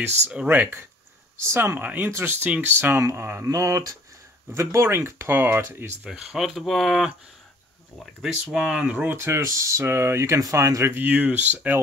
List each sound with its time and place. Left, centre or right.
0.3 s speech: right
1.4 s speech: right
1.8 s speech: right
2.0 s speech: right
4.6 s speech: right
6.0 s speech: centre
8.5 s speech: centre
9.1 s speech: right
11.1 s speech: centre